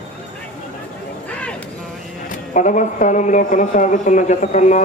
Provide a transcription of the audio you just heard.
10వ స్థానంలో కొనసాగుతున్న జత కన్నా.